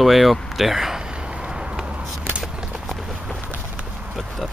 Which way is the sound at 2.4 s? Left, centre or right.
Centre.